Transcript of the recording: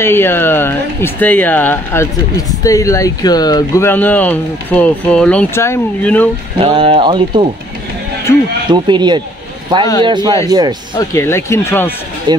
He stay like governor for a long time, you know? No? Only two. Two? Two period. 5 years, 5 years. Okay, like in France. In